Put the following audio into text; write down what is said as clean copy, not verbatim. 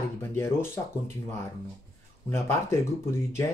Di Bandiera Rossa continuarono. Una parte del gruppo dirigente.